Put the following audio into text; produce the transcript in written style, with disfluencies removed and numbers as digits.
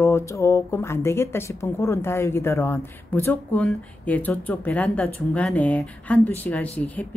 조금 안 되겠다 싶은 그런 다육이들은 무조건 예, 저쪽 베란다 중간에 한두 시간씩 햇빛.